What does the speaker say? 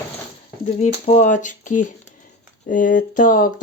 Дві пачки. Так.